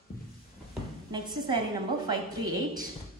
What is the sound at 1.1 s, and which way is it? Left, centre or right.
A woman's voice, centre.